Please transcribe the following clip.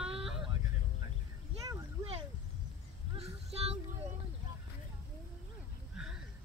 You're rude. So rude.